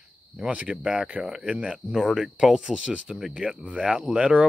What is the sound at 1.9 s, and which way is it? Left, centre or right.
Speech, centre.